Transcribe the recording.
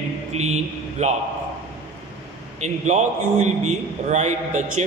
Clean block. In block you will be write the chapter.